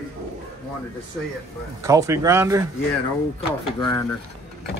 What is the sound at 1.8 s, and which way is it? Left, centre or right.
Speech, centre.